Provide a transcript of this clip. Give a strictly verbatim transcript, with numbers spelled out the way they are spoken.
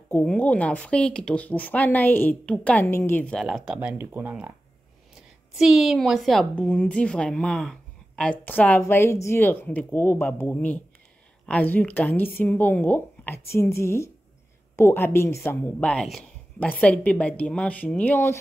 Congo, na Afrique, tosouffra na ye etuka ndenge ezalaka. Bandeko na nga, ti mwasi abundi vraiment, atravaille dur. Ndeko oyo babomi azwi, kangisi mbongo, atindi mpo abengisa mobali. Basali mpe badémarche nyonso.